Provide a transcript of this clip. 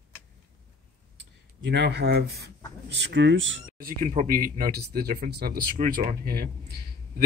You now have screws. As you can probably notice the difference, now the screws are on here.